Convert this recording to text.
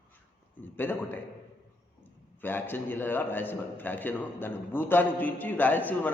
చెప్పేది ఒకటే, ఫ్యాక్షన్ జిల్లాగా రాయలసీమ ఫ్యాక్షన్ దాన్ని భూతాన్ని చూపించి రాయలసీమ.